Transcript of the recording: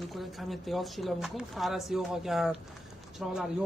Kommentda yozishinglar mumkin. Farasi yo'q ekan, chiroqlari yo'q.